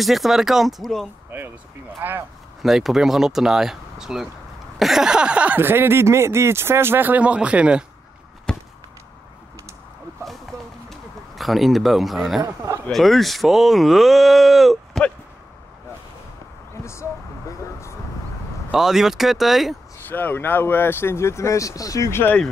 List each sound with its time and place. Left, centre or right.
0.0 s speech: centre
1.3 s speech: right
2.6 s speech: centre
4.7 s a sound: centre
5.6 s speech: right
8.5 s a sound: centre
10.5 s a sound: right
10.9 s speech: centre
16.8 s a sound: left
18.7 s speech: centre
20.1 s speech: left
22.1 s speech: left